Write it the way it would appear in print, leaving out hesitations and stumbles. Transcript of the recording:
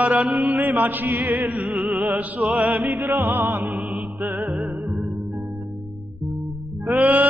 'E macielle so' emigrante. E.